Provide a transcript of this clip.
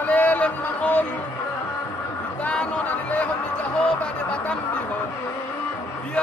Saleleng mangolu di tano na nilehon ni Jahowa Debatam di ho. Dia